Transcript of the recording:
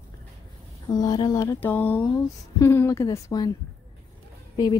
A lot of dolls. Look at this one. Baby.